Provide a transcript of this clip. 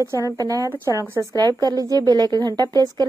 Channel पर नए हैं तो चैनल को सब्सक्राइब कर लीजिए, बेल आइकन घंटा प्रेस कर।